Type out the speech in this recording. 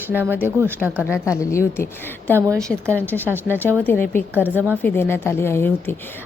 अधिवेशनामध्ये घोषणा करण्यात आलेली होती. त्यामुळे शेतकऱ्यांच्या शासनाच्या वतीने पीक कर्जमाफी देण्यात आली होती.